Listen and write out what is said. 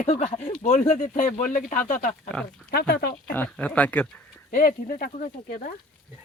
बोललं देत आहे, बोललं की थांब थांब थांब थांब थांब थांब. हा, टाकर. ए, तिथे टाकू काय संकेत?